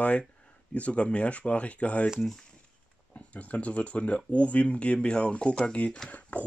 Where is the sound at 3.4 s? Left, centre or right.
Left.